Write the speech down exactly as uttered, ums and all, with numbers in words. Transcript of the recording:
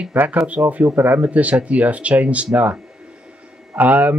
Backups of your parameters that you have changed now. Um,